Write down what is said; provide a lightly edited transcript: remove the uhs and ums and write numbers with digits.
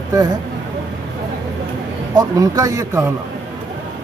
हैं और उनका ये कहना।